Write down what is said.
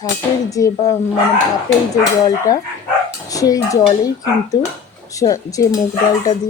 ভাপের যে মানে ভাপের যে জলটা, সেই জলেই কিন্তু যে মুগ ডালটা দিয়ে।